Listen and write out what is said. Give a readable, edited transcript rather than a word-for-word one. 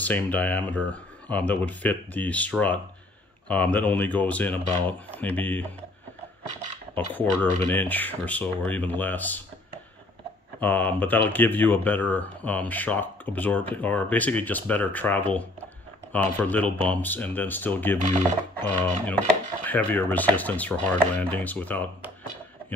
Same diameter that would fit the strut, that only goes in about maybe a quarter of an inch or so, or even less. But that'll give you a better shock absorb, or basically just better travel for little bumps, and then still give you heavier resistance for hard landings without, you